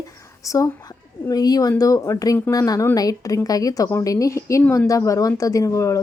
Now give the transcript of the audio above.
So ಈ ಒಂದು ಡ್ರಿಂಕ್ನ ನಾನು ನೈಟ್ ಡ್ರಿಂಕಾಗಿ ತೊಗೊಂಡೀನಿ. ಇನ್ನು ಮುಂದೆ ಬರುವಂಥ ದಿನಗಳೊಳಗೆ.